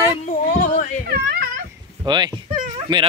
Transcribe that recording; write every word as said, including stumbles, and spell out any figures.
ओए मेरा।